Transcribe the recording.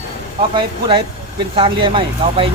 เอาไปผู้ใดเป็นสร้างเลียไม้ก็เอาไป